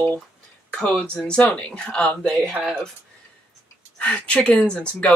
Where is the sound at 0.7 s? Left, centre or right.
Centre.